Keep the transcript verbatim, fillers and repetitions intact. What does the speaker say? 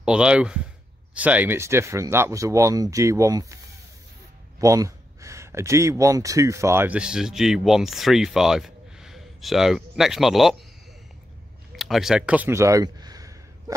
Although, same, it's different. That was a one G one one, a G one two five. This is a G one three five. So next model up, like I said, customer's own.